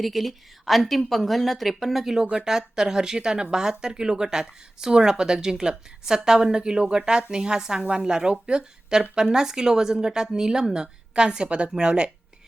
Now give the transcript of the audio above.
केली. अंतिम पंघलनं 53 किलो गटात तर हर्षितानं 72 किलो गटात सुवर्णपदक जिंकलं. 57 किलो गटात नेहा सांगवानला रौप्य तर 50 किलो वजन गटात नीलमनं कांस्य पदक मिळवलंय.